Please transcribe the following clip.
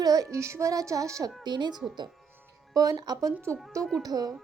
ईश्वराच्या शक्तीनेच होतं. पण आपण चुकतो कुठं?